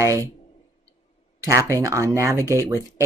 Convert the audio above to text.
Tapping on Navigate with